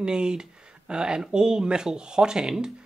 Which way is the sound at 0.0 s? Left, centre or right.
Centre.